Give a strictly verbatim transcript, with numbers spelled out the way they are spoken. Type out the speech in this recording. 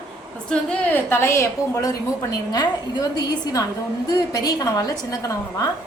First வந்து தலையை எப்பவும் போல் ரிமூவ் பண்ணிடுங்க. இது வந்து ஈஸி தான். இது வந்து பெரிய கனவா இல்லை, சின்ன கனவா தான்.